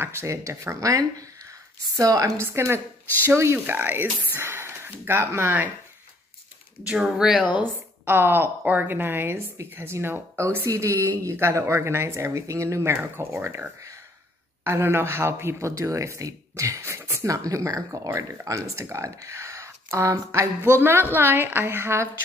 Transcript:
Actually a different one. So I'm just gonna show you guys. Got my drills all organized because, you know, OCD, you gotta organize everything in numerical order. I don't know how people do it if it's not numerical order, honest to God. I will not lie, I have